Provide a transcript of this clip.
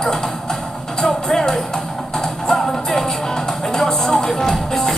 Joe Perry, Robin Thicke, and yours truly. This is